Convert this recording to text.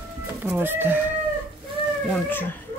Просто. Вон что.